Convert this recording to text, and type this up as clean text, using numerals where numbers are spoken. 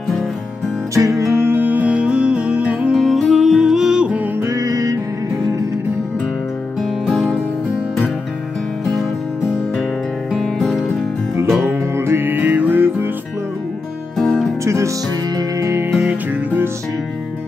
To me. Lonely rivers flow to the sea, to the sea.